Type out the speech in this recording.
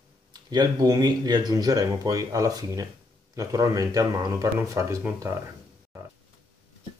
Gli albumi li aggiungeremo poi alla fine, naturalmente a mano per non farli smontare.